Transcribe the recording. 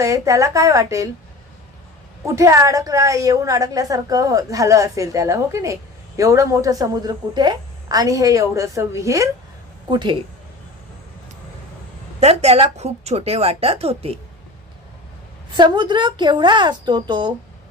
त्याला काय वाटेल? कुठे अडकला, येऊन अडकल्यासारखं झालं असेल त्याला, हो की नाही? एवढं मोठं समुद्र कुठे आणि हे एवढंसं विहीर कुठे? तर त्याला खूप छोटे वाटत होते. समुद्र केवढा असतो तो?